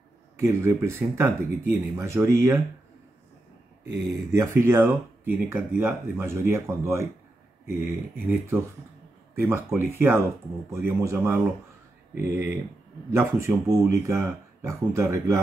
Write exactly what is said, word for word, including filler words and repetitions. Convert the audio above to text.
Que el representante que tiene mayoría eh, de afiliados tiene cantidad de mayoría cuando hay eh, en estos temas colegiados, como podríamos llamarlo, eh, la función pública, la Junta de Reclamo.